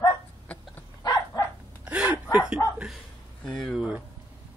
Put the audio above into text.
Ew.